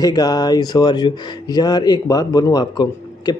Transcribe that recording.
Hey guys, how are you? यार एक बात बोलूँ आपको कि।